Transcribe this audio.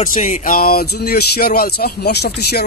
चाहिँ जुन यो सियर वाल छ, most of the share.